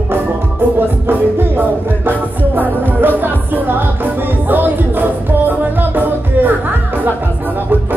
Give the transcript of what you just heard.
Moman, mo bos tou lé dé an plin aksion. Lokazion la arivé, sorti transpor, moin la monté. La kaz moin la retourné,